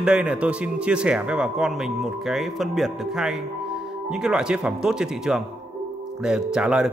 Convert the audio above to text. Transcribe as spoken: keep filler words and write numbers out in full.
Đây là tôi xin chia sẻ với bà con mình một cái phân biệt được hai những cái loại chế phẩm tốt trên thị trường để trả lời được.